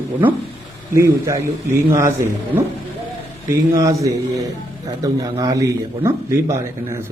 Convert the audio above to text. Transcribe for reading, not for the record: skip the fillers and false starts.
ပေါ့နော်လေးကိုကြိုက်လို့450ပေါ့နော်450ရဲ့354ရဲ့ပေါ့နော်လေးပါတယ်ကနန်းဆို။